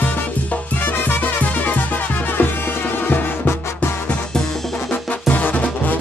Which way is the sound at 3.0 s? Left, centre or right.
Left.